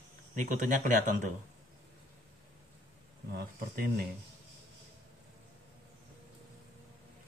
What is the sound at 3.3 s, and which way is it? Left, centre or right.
Speech, right.